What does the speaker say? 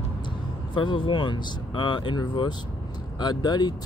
Five of Wands in reverse. Daddy.